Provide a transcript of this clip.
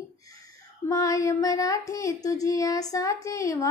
My Marathi तुझियासाठी.